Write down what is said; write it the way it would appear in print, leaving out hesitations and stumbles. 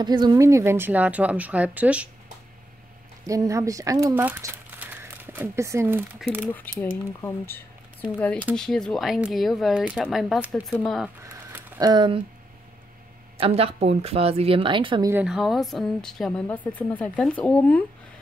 Ich habe hier so einen Mini-Ventilator am Schreibtisch. Den habe ich angemacht. Ein bisschen kühle Luft hier hinkommt. Beziehungsweise ich nicht hier so eingehe, weil ich habe mein Bastelzimmer am Dachboden quasi. Wir haben ein Einfamilienhaus und ja, mein Bastelzimmer ist halt ganz oben.